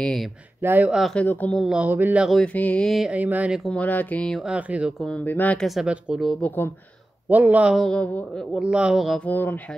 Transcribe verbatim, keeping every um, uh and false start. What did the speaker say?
لا يؤاخذكم الله باللغو في أيمانكم ولكن يؤاخذكم بما كسبت قلوبكم والله غفور, والله غفور حليم.